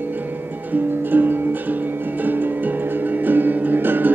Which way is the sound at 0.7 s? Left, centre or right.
Right.